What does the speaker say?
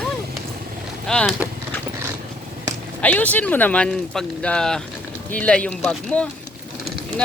Ah. Ayusin mo naman pag hila yung bag mo.